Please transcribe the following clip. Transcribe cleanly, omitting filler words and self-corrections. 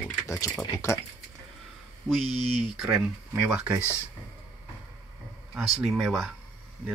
Kita coba buka. Wih, keren, mewah guys. Asli mewah. Ini.